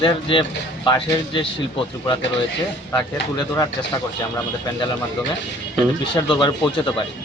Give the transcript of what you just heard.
যে বাঁশের যে শিল্প ত্রিপুরাতে রয়েছে তাকে তুলে ধরার চেষ্টা করছি আমরা আমাদের প্যান্ডেলের মাধ্যমে, যাতে বিশ্বের দরবারে পৌঁছাতে পারি।